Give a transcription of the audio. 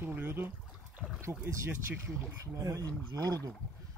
Oluyordu. Çok eziyet çekiyorduk. Sulama zordu.